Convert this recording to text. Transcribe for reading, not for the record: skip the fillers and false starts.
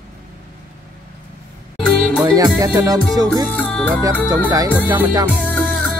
Mời anh em test chất âm siêu VIP của loa tép chống cháy 100%.